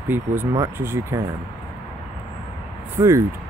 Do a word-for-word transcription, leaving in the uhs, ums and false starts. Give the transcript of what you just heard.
People as much as you can. Food.